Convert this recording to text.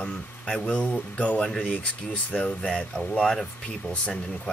I will go under the excuse, though, that a lot of people send in questions.